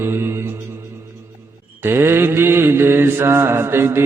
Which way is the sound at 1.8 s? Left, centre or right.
Right.